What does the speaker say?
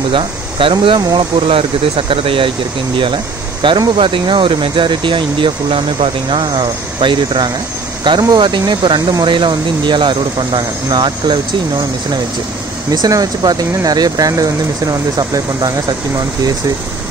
தான். கரும்பு தான் மூலப்பொருளாக இருக்குது சர்க்கரை தயாரிக்கிறதுக்கு இந்தியாவில். கரும்பு பார்த்திங்கன்னா ஒரு மெஜாரிட்டியாக இந்தியா ஃபுல்லாமே பார்த்திங்கன்னா பயிரிடுறாங்க. கரும்பு பார்த்திங்கன்னா இப்போ ரெண்டு முறையில் வந்து இந்தியாவில் அறுவடை பண்ணுறாங்க. ஒன்று ஆட்களை வச்சு, இன்னொன்று மிஷினை வச்சு. மிஷினை வச்சு பார்த்திங்கன்னா நிறைய பிராண்டு வந்து மிஷினை வந்து சப்ளை பண்ணுறாங்க. சக்திமான், கேஸு.